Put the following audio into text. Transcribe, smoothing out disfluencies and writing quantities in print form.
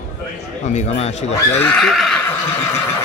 Amíg a másikat leütjük.